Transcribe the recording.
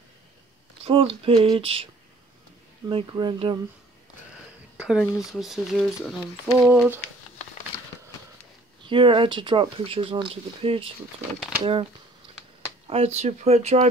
Fold the page, make random cuttings with scissors and unfold. Here I had to drop pictures onto the page, so that's what I did there. I had to put dry